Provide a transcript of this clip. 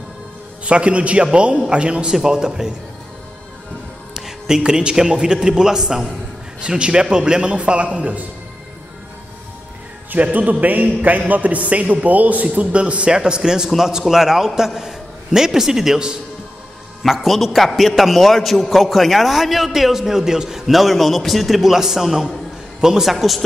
Só que no dia bom, a gente não se volta para Ele. Tem crente que é movido a tribulação. Se não tiver problema, não fala com Deus. Se tiver tudo bem, caindo nota de 100 do bolso e tudo dando certo, as crianças com nota escolar alta, nem precisa de Deus. Mas quando o capeta morde o calcanhar, ai meu Deus, meu Deus. Não, irmão, não precisa de tribulação, não. Vamos acostumar.